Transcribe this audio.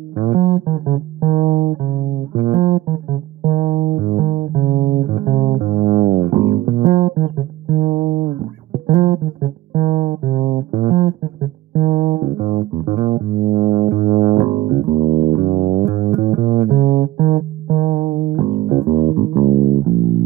(no speech)